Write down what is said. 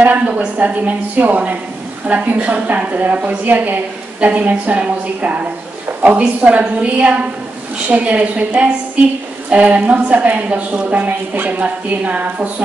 Questa dimensione, la più importante della poesia, che è la dimensione musicale. Ho visto la giuria scegliere i suoi testi, non sapendo assolutamente che Martina fosse